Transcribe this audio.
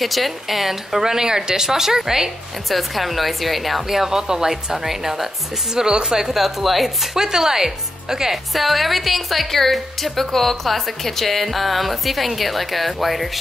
Kitchen and we're running our dishwasher, right? And so it's kind of noisy right now. We have all the lights on right now. This is what it looks like without the lights. With the lights. Okay, so everything's like your typical classic kitchen. Let's see if I can get like a wider